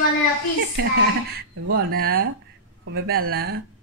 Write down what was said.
Vuole la pista. È buona, eh? Com'è bella?